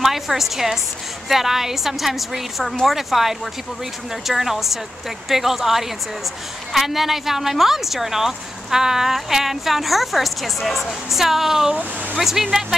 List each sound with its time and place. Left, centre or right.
0.0 s a woman's voice: centre
11.7 s speech: right
12.2 s a woman's voice: centre